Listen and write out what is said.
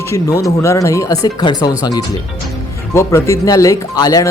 नोंद होणार नाही असे खडसावून सांगितले व प्रतिज्ञालेख आल्यानंतर.